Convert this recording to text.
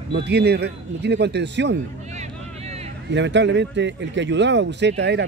No tiene contención. Y lamentablemente el que ayudaba a Buceta era